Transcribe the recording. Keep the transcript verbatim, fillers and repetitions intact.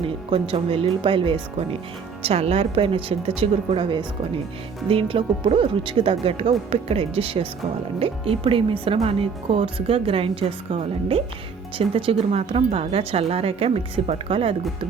కొంచెం వెల్లుల్లిపాయలు వేసుకొని, చల్లారిపోయిన చింత చిగురు కూడా వేసుకొని, దీంట్లోకి ఇప్పుడు రుచికి తగ్గట్టుగా ఉప్పు ఇక్కడ అడ్జస్ట్ చేసుకోవాలండి. ఇప్పుడు ఈ మిశ్రమాన్ని కోర్సుగా గ్రైండ్ చేసుకోవాలండి. చింత చిగురు మాత్రం బాగా చల్లారాక మిక్సీ పట్టుకోవాలి, అది గుర్తు.